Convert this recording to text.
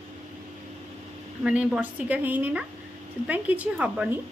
ମାନେ ବର୍ଷିକା ହେଇନି ନା, ସେଥିପାଇଁ କିଛି ହେବନି।